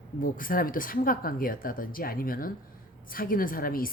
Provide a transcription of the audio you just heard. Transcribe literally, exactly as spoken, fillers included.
뭐 그 사람이 또 삼각관계였다든지 아니면은 사귀는 사람이.